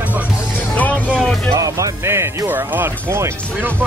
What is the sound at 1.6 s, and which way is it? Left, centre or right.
Speech, right.